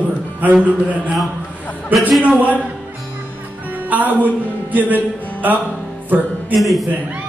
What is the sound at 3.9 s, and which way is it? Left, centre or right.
A man's voice, right.